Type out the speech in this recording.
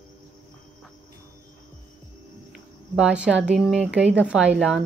बादशाह दिन में कई दफ़ा ऐलान।